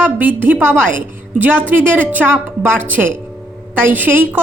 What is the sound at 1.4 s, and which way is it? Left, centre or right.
A woman's voice, right.